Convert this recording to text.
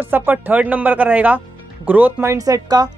सबका third number का रहेगा ग्रोथ माइंडसेट का।